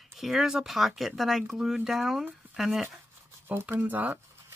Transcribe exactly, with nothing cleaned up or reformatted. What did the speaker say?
Here's a pocket that I glued down and it opens up.